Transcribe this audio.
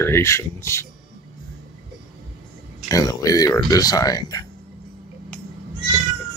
Decorations and the way they were designed.